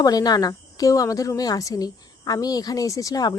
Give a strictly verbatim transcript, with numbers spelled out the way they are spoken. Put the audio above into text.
বলে, না না, কেউ আমাদের রুমে আসেনি, আমি এখানে এসেছিলাম।